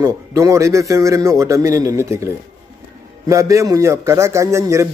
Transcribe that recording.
Don o don i bɛ fɛn wɛrɛ mɛn o da min ni nɛni tɛ kelen ye. Mais a bɛɛ ye mun ye? Ka d'a kan an y'an yɛrɛ.